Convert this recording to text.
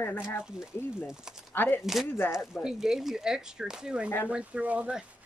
And a half in the evening. I didn't do that, but... He gave you extra, too, and you went through all the...